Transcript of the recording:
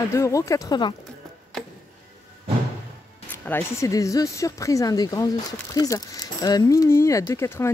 À 2,80 €. Alors ici c'est des œufs surprises, hein, des grands œufs surprises mini à 2,99